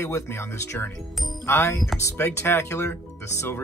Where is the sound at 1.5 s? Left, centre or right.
Left.